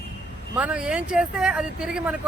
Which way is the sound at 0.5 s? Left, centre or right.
Centre.